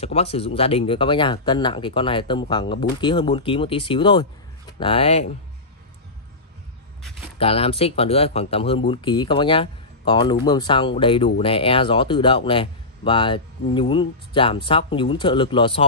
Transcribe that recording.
Cho các bác sử dụng gia đình thôi các bác nha. Cân nặng thì con này tầm khoảng 4 kg, hơn 4 kg một tí xíu thôi. Đấy. Cả lam xích vào nữa khoảng tầm hơn 4 kg các bác nhá. Có núm bơm xăng đầy đủ này, e gió tự động này, và nhún giảm sóc, nhún trợ lực lò xo.